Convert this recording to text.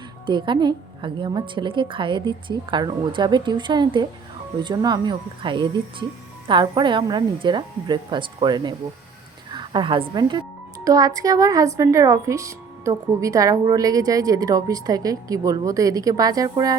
তো এখানে আগে আমার ছেলেকে খাইয়ে দিচ্ছি, কারণ ও যাবে টিউশনিতে, ওই জন্য আমি ওকে খাইয়ে দিচ্ছি। তারপরে আমরা নিজেরা ব্রেকফাস্ট করে নেব। আর হাজব্যান্ডের তো আজকে আবার হাজব্যান্ডের অফিস, তো খুবই তাড়াহুড়ো লেগে যায় যেদিন অফিস থাকে, কি বলবো। তো এদিকে বাজার করে।